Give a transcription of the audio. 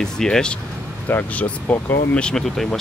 Zjeść, także spoko. Myśmy tutaj właśnie.